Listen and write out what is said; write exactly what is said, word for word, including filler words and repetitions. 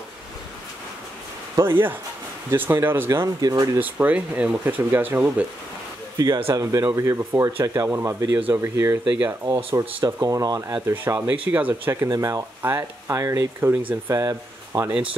But yeah, just cleaned out his gun, getting ready to spray, and we'll catch up with you guys here in a little bit. If you guys haven't been over here before, checked out one of my videos over here. They got all sorts of stuff going on at their shop. Make sure you guys are checking them out at Iron Ape Coatings and Fab on Instagram.